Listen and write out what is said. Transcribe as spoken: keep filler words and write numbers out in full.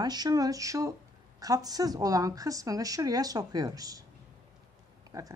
Şunu, şu katsız olan kısmını şuraya sokuyoruz. Bakın.